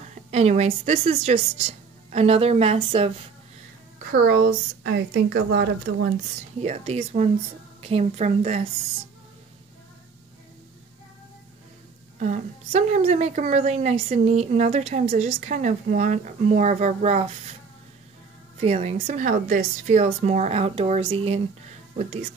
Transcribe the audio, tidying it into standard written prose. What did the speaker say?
Anyways, this is just another mess of curls. I think a lot of the ones, yeah, these ones came from this. Sometimes I make them really nice and neat, and other times I just kind of want more of a rough feeling. Somehow this feels more outdoorsy and with these